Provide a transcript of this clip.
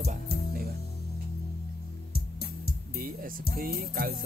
បាទនេះបាទ DSP 90។